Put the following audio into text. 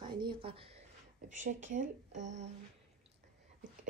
أنيقة بشكل.